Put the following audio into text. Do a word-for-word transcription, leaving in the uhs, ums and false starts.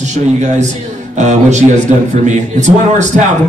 To show you guys uh, what she has done for me. It's One Horse Town.